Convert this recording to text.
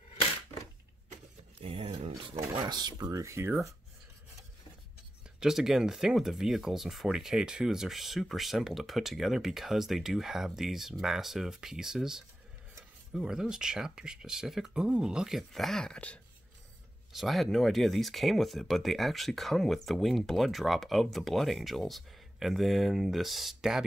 And the last sprue here. Just again, the thing with the vehicles in 40k too is they're super simple to put together because they do have these massive pieces. Ooh, are those chapter specific? Ooh, look at that. So I had no idea these came with it, but they actually come with the winged blood drop of the Blood Angels, and then the stabby